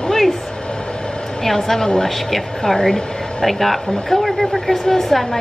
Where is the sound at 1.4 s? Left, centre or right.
Centre.